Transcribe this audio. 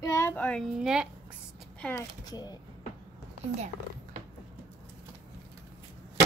Grab our next packet. And down.